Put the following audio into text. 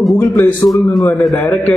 Google play സ്റ്റോറിൽ നിന്ന് തന്നെ ഡയറക്റ്റ്.